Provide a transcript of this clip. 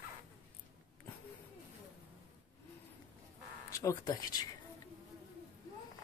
Çok da küçük.